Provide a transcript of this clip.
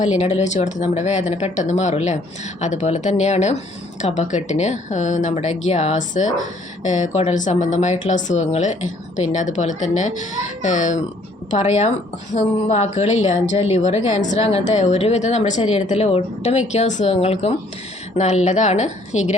പല്ലിനടയിൽ വെച്ച് കൊടുത്താൽ നമ്മുടെ വേദന പെട്ടെന്ന് മാറും അല്ലേ. അതുപോലെ തന്നെയാണ് കഫക്കെട്ടിന്, നമ്മുടെ ഗ്യാസ്, കുടൽ സംബന്ധമായിട്ടുള്ള അസുഖങ്ങൾ, പിന്നെ അതുപോലെ തന്നെ പറയാൻ വാക്കുകളില്ല. എന്നുവെച്ചാൽ ലിവർ ക്യാൻസർ അങ്ങനത്തെ ഒരുവിധം നമ്മുടെ ശരീരത്തിലെ ഒട്ടുമിക്ക അസുഖങ്ങൾക്കും നല്ലതാണ് ഈ.